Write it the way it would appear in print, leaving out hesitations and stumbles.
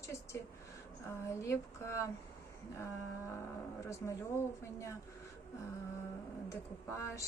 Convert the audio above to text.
Творчості, ліпка, розмальовування, декупаж.